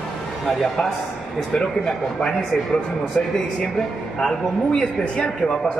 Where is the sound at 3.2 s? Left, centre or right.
Centre.